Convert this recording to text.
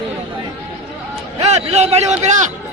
పిల్లలు బయట పంపిరా.